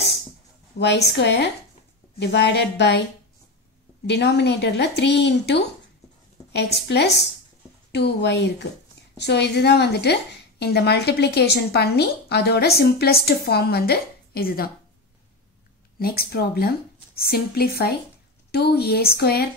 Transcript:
Y square divided by denominatorல 3 into x plus 2y இருக்கு. So இதுதான் வந்துட்டு இந்த மல்டிப்ளிகேஷன் பண்ணி அதோட சிம்பிளஸ்ட் ஃபார்ம் வந்து இதுதான். Next problem, simplify 2a square.